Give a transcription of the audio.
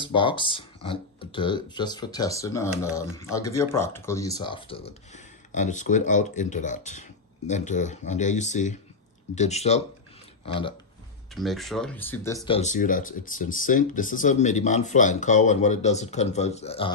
Box and just for testing, and I'll give you a practical use afterward. And it's going out into that, and there you see digital. And to make sure, you see this tells you that it's in sync. This is a MIDIMan Flying Cow, and what it does, it converts